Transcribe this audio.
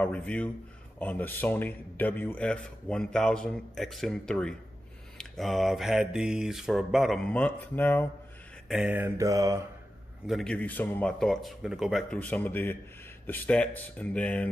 Review on the Sony WF-1000XM3. I've had these for about a month now, and I'm going to give you some of my thoughts. I'm going to go back through some of the stats and then